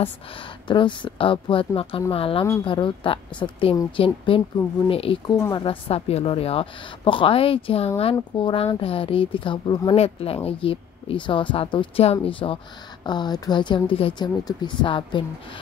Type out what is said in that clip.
Terus buat makan malam baru tak steam ben bumbune iku meresap ya, Lur, ya. Pokoknya jangan kurang dari 30 menit lek ngeyip, iso 1 jam, iso 2 jam, 3 jam itu bisa ben.